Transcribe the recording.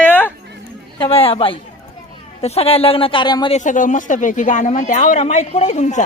बाया बाई, तर सगळ्या लग्न कार्यामध्ये सगळं मस्तपैकी गाणं म्हणते. आवरा, माईक कुठे आहे तुमचा?